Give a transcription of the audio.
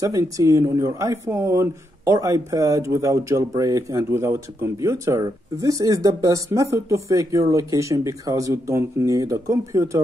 17 on your iPhone or iPad without jailbreak and without a computer. This is the best method to fake your location because you don't need a computer.